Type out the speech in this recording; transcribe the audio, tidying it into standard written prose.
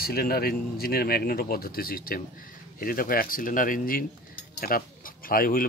Cylinder ইঞ্জিনের magneto পদ্ধতি system. এই যে দেখো এক সিলিন্ডার ইঞ্জিন, এটা ফ্লাই হুইল।